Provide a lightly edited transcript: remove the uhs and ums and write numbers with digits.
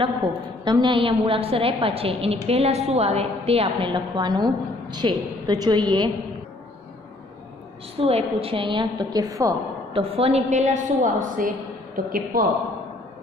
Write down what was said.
લખો. તમને અહીંયા મૂળાક્ષર આપ્યા છે, એની પહેલાં શું આવે તે આપણે લખવાનું છે. તો જોઈએ શું આપ્યું છે અહીંયા? તો કે ફ. તો ફની પહેલાં શું આવશે? તો કે પ.